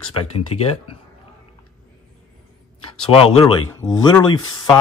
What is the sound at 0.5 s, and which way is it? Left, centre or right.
Speech, left.